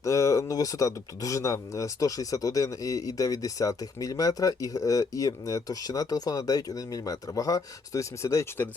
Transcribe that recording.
Ну, висота, тобто довжина 161,9 мм і товщина телефона 9,1 мм. Вага 189,4.